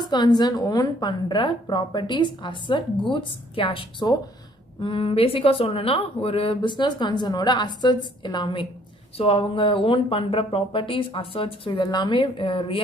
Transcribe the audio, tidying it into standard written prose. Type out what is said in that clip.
Concern own பண்ணுற properties, asset, goods, cash. So பேசிக்காக சொல்லணும்னா ஒரு பிஸ்னஸ் கன்சர்னோட அசட்ஸ் எல்லாமே, ஸோ அவங்க ஓன் பண்ணுற properties, assets, so இது எல்லாமே.